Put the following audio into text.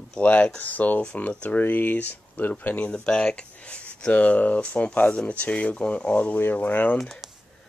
Black sole from the threes, little penny in the back, the Foamposite material going all the way around.